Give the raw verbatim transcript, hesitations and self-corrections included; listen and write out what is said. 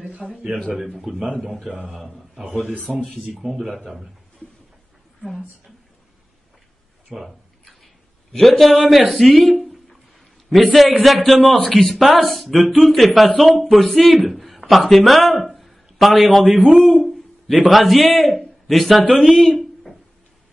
Et elles avaient beaucoup de mal donc à, à redescendre physiquement de la table. Voilà, c'est tout. Voilà. Je te remercie, mais c'est exactement ce qui se passe de toutes les façons possibles. Par tes mains, par les rendez-vous, les brasiers, les syntonies.